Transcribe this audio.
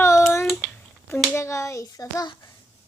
문제가 있어서.